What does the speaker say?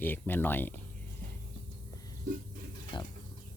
เอกแม่หน่อย ครับ